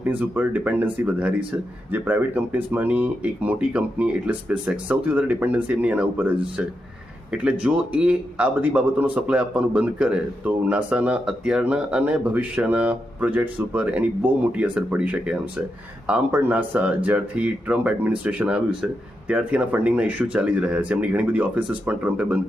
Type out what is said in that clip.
Companies ઉપર dependency વધારી છે. જે પ્રાઇવેટ કંપનીઝમાંની એક મોટી કંપની એટલે સ્પેસએક્સ. સૌથી વધારે ડિપેન્ડન્સી એમની એના ઉપર જ છે. એટલે જો એ આ બધી બાબતોનો સપ્લાય આપવાનું બંધ કરે તો નાસાના અત્યારના અને ભવિષ્યના પ્રોજેક્ટ્સ ઉપર એની બહુ મોટી અસર પડી શકે એમ છે. આમ પણ નાસા જ્યારથી ટ્રમ્પ એડમિનિસ્ટ્રેશન આવ્યું છે ત્યારથી એના ફંડિંગના ઇસ્યુ ચાલી જ રહ્યા છે. એમની ઘણી બધી ઓફિસીસ પણ ટ્રમ્પે બંધ.